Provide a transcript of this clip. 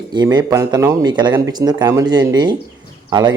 ఈమె పనితనం మీకు ఎలా కనిపించిందో కామెంట్ చేయండి. అలాగే.